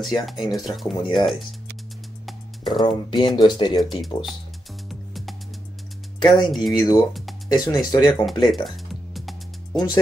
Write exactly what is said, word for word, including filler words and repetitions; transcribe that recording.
En nuestras comunidades. Rompiendo estereotipos. Cada individuo es una historia completa. Un ser.